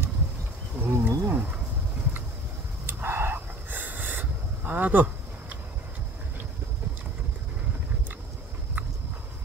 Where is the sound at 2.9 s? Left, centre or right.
Right.